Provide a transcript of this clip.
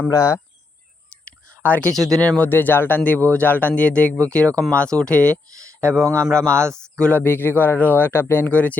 আমরা আর কিছুদিনের মধ্যে জাল টান দিব, জাল টান দিয়ে দেখব কীরকম মাছ উঠে এবং আমরা মাছগুলো বিক্রি করারও একটা প্ল্যান করেছি।